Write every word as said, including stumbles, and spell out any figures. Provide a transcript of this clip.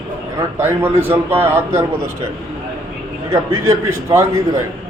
ಏನೋ ಟೈಮಲ್ಲಿ ಸ್ವಲ್ಪ ಆಗ್ತಾ ಇರ್ಬೋದು ಅಷ್ಟೇ. ಈಗ B J P strong ಇದ್ರೆ.